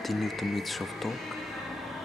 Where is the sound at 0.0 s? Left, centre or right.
Centre.